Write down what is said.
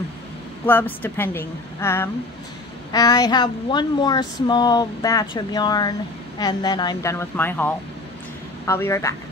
Gloves, depending. I have one more small batch of yarn and then I'm done with my haul. I'll be right back.